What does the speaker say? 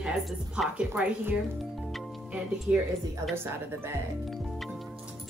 It has this pocket right here, and here is the other side of the bag.